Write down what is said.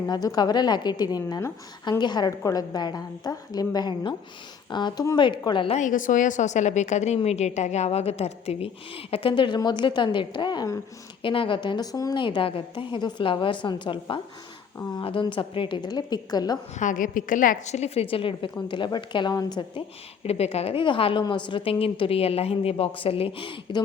ಅದು ಕವರಲ್ಲಿ ಹಾಕಿಟ್ಟಿದ್ದೀನಿ ನಾನು, ಹಾಗೆ ಹರಡ್ಕೊಳ್ಳೋದು ಬೇಡ ಅಂತ. ಲಿಂಬೆಹಣ್ಣು ತುಂಬ ಇಟ್ಕೊಳ್ಳಲ್ಲ. ಈಗ ಸೋಯಾ ಸಾಸ್ ಎಲ್ಲ ಬೇಕಾದರೆ ಇಮಿಡಿಯೇಟಾಗಿ ಆವಾಗ ತರ್ತೀವಿ. ಯಾಕಂತೇಳಿದ್ರೆ ಮೊದಲೇ ತಂದಿಟ್ಟರೆ ಏನಾಗುತ್ತೆ ಅಂದರೆ ಸುಮ್ಮನೆ ಇದಾಗುತ್ತೆ. ಇದು ಫ್ಲವರ್ಸ್ ಒಂದು ಸ್ವಲ್ಪ ಅದೊಂದು ಸಪ್ರೇಟ್ ಇದರಲ್ಲಿ ಪಿಕ್ಕಲ್ಲು. ಹಾಗೆ ಪಿಕ್ಕಲ್ ಆ್ಯಕ್ಚುಲಿ ಫ್ರಿಜ್ಜಲ್ಲಿ ಇಡಬೇಕು ಅಂತಿಲ್ಲ, ಬಟ್ ಕೆಲವೊಂದು ಸರ್ತಿ ಇಡಬೇಕಾಗತ್ತೆ. ಇದು ಹಾಲು, ಮೊಸರು, ತೆಂಗಿನ ತುರಿ ಎಲ್ಲ ಹಿಂದೆ ಬಾಕ್ಸಲ್ಲಿ ಇದು.